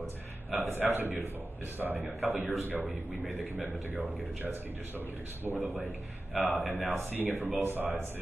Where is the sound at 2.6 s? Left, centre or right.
Right.